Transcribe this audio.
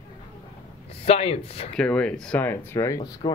Science. Okay, wait, science, right? What's going